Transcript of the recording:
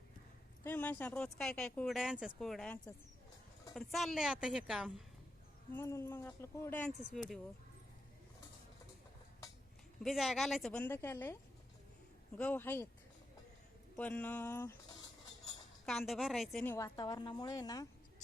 तुम्ही म्हणशाल रोज काय काय कुरड्यांचंच कुरड्यांचंच, पण चाललंय आता हे काम, म्हणून मग आपलं कुरड्यांचंच व्हिडिओ. भिजाय घालायचं बंद केलंय. गहू आहेत पण कांदा भरायचं नाही वातावरणामुळे ना.